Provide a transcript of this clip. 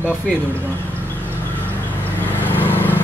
Buff ചെയ്ത് കൊടുക്കണം.